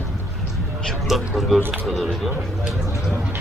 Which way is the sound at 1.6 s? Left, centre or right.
Right.